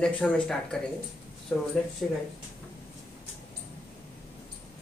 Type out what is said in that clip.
Next हम start करेंगे। So let's see guys.